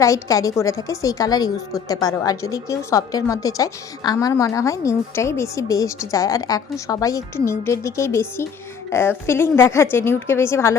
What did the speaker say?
Bright carry করে থাকে সেই কালার ইউজ করতে পারো। আর যদি কেউ সফটের মধ্যে চায়, আমার মনে হয় নিউডটাই বেশি বেস্ট যায়। আর এখন সবাই একটু নিউডের দিকেই বেশি ফিলিং দেখাচ্ছে, নিউডকে বেশি ভালো।